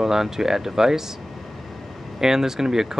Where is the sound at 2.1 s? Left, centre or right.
Centre.